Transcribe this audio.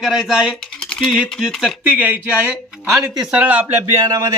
करायचं आहे की ही ती चकती घ्यायची आहे आणि ती सरळ आपल्या बियाणामध्ये.